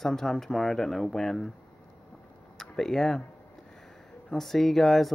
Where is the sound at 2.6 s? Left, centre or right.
Centre.